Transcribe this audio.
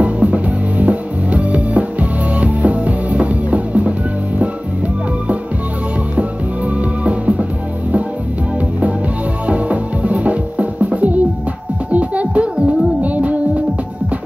小さくうねる。